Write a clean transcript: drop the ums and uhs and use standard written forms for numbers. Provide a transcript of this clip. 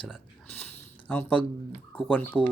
Sa lahat. Ang pagkukuan po.